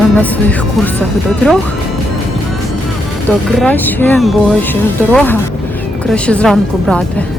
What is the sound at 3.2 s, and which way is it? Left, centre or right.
Speech, centre.